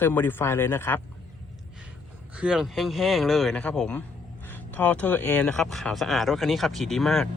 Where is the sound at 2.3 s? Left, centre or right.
Centre.